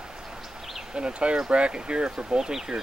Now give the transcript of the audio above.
An entire bracket here for bolting to your